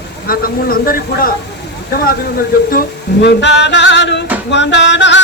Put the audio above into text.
నా తమ్ముళ్ళందరికీ కూడా ఉద్యమాభినందనలు చెప్తూ వందనాలు వందనాలు.